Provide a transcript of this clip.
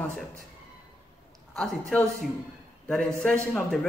Concept, as it tells you that the insertion of the